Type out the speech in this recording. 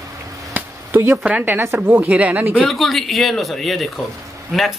तो ये फ्रंट है ना सर, वो घेरा है ना नीचे। बिल्कुल जी, ये लो सर, ये देखो नेक्स्ट।